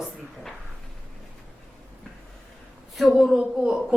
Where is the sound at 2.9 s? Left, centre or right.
Centre.